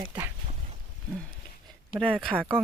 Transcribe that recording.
จ้ะ ไม่ได้ขากล้อง